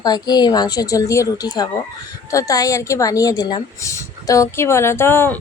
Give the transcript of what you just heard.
কয় কি মাংসের ঝোল দিয়ে রুটি খাবো, তো তাই আর কি বানিয়ে দিলাম। তো কি বলো তো।